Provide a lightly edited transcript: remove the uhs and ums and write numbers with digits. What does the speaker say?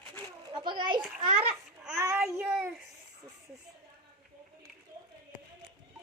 അപ്പൊ ഗൈസ്, ആറ. യെസ്.